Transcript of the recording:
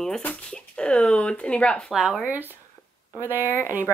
He was so cute. And he brought flowers over there, and he brought